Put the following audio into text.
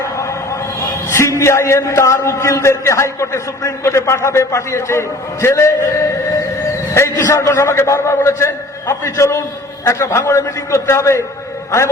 CPIM তার উকিলদেরকে হাইকোর্টে, supreme কোর্টে পাঠাবে, পাঠিয়েছে জেলে। এই তুষার ঘোষ আমাকে বারবার বলেছেন, আপনি চলুন, একটা ভাঙড়ে মিটিং করতে হবে। আমি।